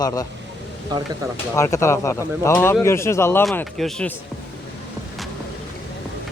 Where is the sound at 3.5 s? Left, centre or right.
Centre.